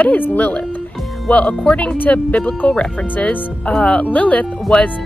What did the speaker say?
What is Lilith? Well, according to biblical references, Lilith was